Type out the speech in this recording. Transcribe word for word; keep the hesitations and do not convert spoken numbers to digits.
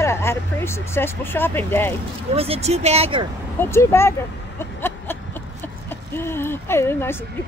I had a pretty successful shopping day. It was a two-bagger. A two-bagger. And I said, you